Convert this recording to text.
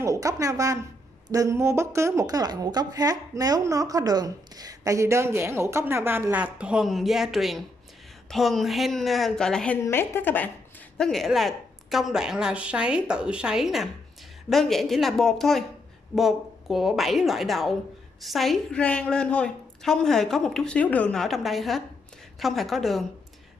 Ngũ cốc Navan. Đừng mua bất cứ một cái loại ngũ cốc khác nếu nó có đường. Tại vì đơn giản ngũ cốc Navan là thuần gia truyền, thuần hand, gọi là handmade đó các bạn. Tức nghĩa là công đoạn là sấy, tự sấy nè. Đơn giản chỉ là bột thôi, bột của 7 loại đậu sấy rang lên thôi, không hề có một chút xíu đường nào ở trong đây hết, không hề có đường.